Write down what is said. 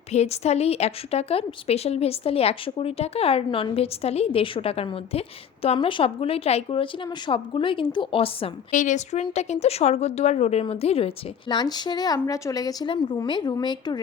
Veg থালি 100 টাকা, special veg থালি 120 টাকা আর non veg থালি 150 টাকার মধ্যে। তো আমরা সবগুলোই ট্রাই করেছিলাম আর সবগুলোই কিন্তু অসাম। এই রেস্টুরেন্টটা কিন্তু স্বর্গদ্বার রোডের মধ্যেই রয়েছে। লাঞ্চ সেরে আমরা চলে গেছিলাম রুমে। রুমে একটু।